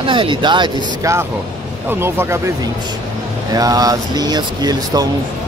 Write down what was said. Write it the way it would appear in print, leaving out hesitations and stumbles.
Na realidade, esse carro é o novo HB20. É as linhas que eles estão